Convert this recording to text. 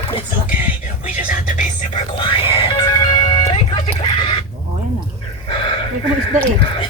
It's okay. We just have to be super quiet. Oh, yan na. Hindi ko isda eh.